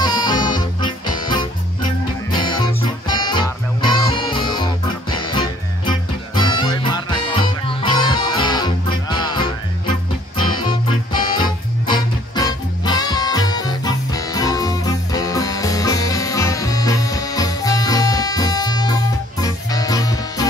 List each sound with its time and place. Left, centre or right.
0.0 s music: centre